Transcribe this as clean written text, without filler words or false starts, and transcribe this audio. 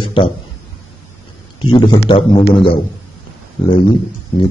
Tab, toujours defal tab, moo gën a gaaw. Léegi ñu.